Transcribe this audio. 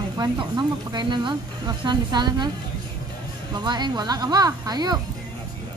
Kwento nang magpakailan mo. Roxanne Gonzalez na. Babaeng walang ama. Hayop.